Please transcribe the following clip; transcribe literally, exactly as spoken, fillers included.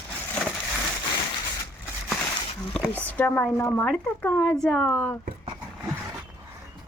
నాకు ఇష్టమైన మడత కాజా.